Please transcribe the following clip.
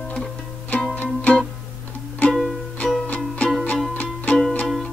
(no speech)